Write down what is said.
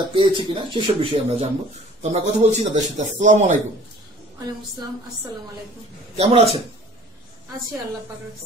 পেয়েছে কিনা সেসব বিষয়ে আমরা জানবো। তো আমরা কথা বলছি তাদের সাথে। আসসালামু আলাইকুম। ওয়ালাইকুম আসসালাম। আসসালামু আলাইকুম। কেমন আছেন? আছি, আল্লাহ পাক।